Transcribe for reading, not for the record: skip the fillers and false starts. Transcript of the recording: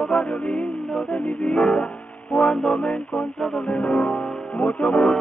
Barrio lindo de mi vida, cuando me he encontrado lejos, mucho, mucho.